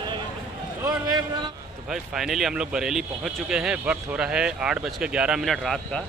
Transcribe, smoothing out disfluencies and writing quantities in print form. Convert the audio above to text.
तो भाई फाइनली हम लोग बरेली पहुंच चुके हैं। वक्त हो रहा है 8:11 रात का।